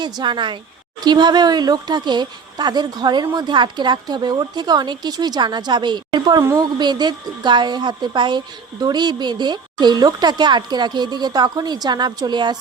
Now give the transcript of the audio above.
জানায় কিভাবে ওই লোকটাকে তাদের ঘরের মধ্যে আটকে রাখতে হবে, ওর থেকে অনেক কিছুই জানা যাবে। এরপর মুখ বেঁধে গায়ে হাতে পায়ে দড়ি বেঁধে সেই লোকটাকে আটকে রাখে। এদিকে তখনই জানাব চলে আসে।